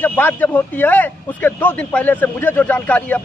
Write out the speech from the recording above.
जब बात जब होती है उसके 2 दिन पहले से मुझे जो जानकारी है।